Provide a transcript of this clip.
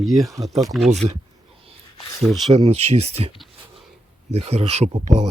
Є, а так лози совершенно чисті, де хорошо попало.